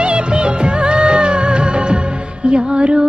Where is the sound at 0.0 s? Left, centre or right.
Right.